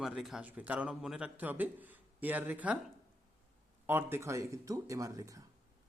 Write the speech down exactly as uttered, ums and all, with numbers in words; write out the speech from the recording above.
আর রেখা আসবে, কারণ মনে রাখতে হবে এ আর রেখার অর্ধেক হয় কিন্তু এমআর রেখা।